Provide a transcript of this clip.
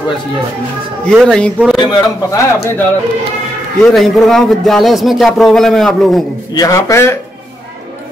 वैसी है। ये रहीमपुर मैडम पता है अपने दादा, ये रहीमपुर गांव विद्यालय, इसमें क्या प्रॉब्लम है आप लोगों को? यहाँ पे?